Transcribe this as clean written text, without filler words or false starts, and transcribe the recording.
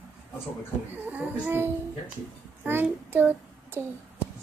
That's what we call you. Focus group. Catchy. 1, 2, 3.